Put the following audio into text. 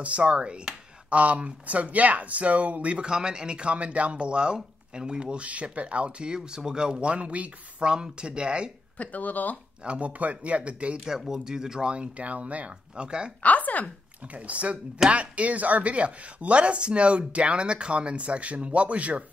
Sorry. So leave a comment, any comment down below, and we will ship it out to you. So we'll go 1 week from today. Put the little... And we'll put, yeah, the date that we'll do the drawing down there. Okay? Awesome. Okay, so that is our video. Let us know down in the comment section what was your